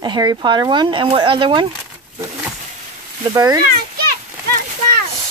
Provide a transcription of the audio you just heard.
A Harry Potter one. And what other one? The birds?